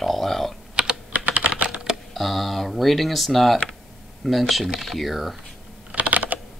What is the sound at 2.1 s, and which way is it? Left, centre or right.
Speech, centre.